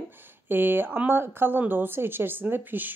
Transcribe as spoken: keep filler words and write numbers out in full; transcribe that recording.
E, ama kalın da olsa içerisinde pişiyor.